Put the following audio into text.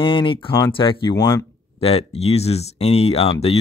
Any contact you want that uses any